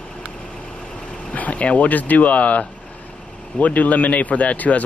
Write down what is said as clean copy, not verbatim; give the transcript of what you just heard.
And we'll just do we'll do lemonade for that too as